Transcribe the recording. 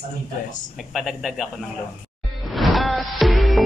Nagpadagdag ako ng lomi.